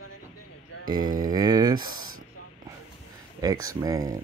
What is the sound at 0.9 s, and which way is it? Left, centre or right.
Speech, centre.